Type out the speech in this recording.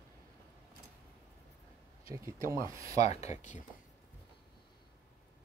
Tinha que ter uma faca aqui.